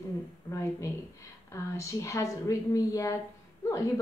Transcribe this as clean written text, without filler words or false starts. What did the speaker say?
Didn't write me. She hasn't written me yet. Ну, либо